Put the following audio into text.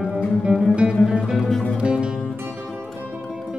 (no speech)